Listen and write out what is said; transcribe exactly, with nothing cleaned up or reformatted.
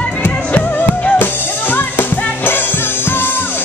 Baby, it's you. You're the one that gives the.